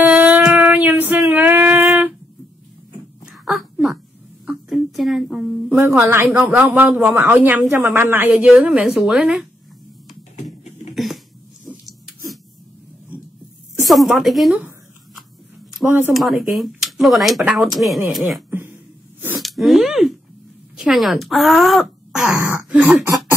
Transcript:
ញ៉ាំសិនមើល អូមកអរគុណច្រើនអ៊ំ មើលគាត់ឡាយម្ដងម្ដងបងទម្រាំមកឲ្យញ៉ាំចាំមកបានឡាយឲ្យយើងមិនមែនស្រួលទេណាសុំបត់អីគេនោះបងសុំបត់អីគេមកកន្លែងបដោតនេះនេះនេះឆ្ងាញ់អត់? អើ។